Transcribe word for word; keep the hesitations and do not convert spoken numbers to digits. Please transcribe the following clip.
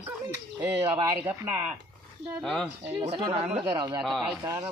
ए बाबा, अरे गप ना. हा. उठून आणलं. धरावं आता काय कळणार.